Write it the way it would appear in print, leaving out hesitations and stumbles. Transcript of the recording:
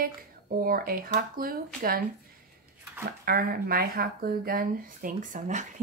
Or a hot glue gun. My hot glue gun stinks, so I'm not going to